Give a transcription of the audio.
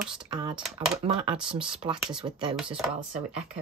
Just add, I might add some splatters with those as well, so it echoes.